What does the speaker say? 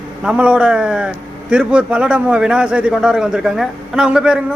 நம்மளோட திருப்பூர் பல்லடம் விநாயகர் சதுர்த்தி கொண்டாட வந்திருக்காங்க. அண்ணா, உங்கள் பேருங்கண்ணா?